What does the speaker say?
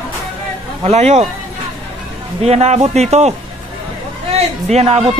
Malayo. Hindi yan naabot dito. Hindi yan naabot.